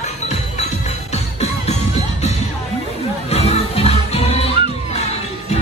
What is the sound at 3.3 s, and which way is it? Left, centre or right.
Music, centre.